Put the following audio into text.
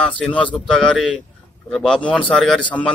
శ్రీనివాస్ గుప్తా గారి, బాబుమోహన్ సార్ గారి సంబంధం.